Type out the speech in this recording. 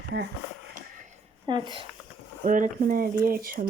Heh. Evet. Öğretmene hediye için.